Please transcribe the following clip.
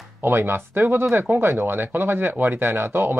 思います。ということで、今回の動画はね、こんな感じで終わりたいなと思います。